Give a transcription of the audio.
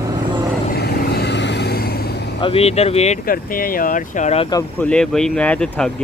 अभी इधर वेट करते हैं यार, शारा कब खुले भाई, मैं तो थक गया।